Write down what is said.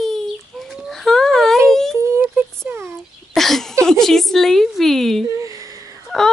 Hi. Baby, a bit sad. She's sleepy.